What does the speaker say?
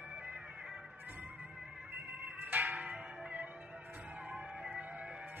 (no speech)